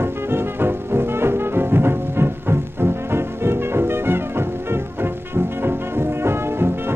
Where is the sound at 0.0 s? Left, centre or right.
Right.